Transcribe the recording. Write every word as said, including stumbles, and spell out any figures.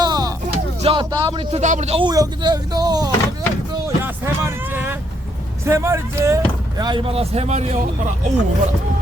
자, 더블 히트, 더블 히트. 오, 여기도, 여기도, 여기도, 여기도. 야, 세 마리째. 세 마리째. 야, 이봐라, 세 마리요. 봐라, 오, 봐라.